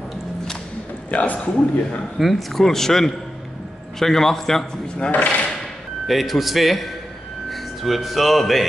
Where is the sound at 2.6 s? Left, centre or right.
Centre.